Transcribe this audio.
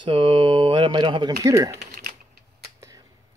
So I don't have a computer.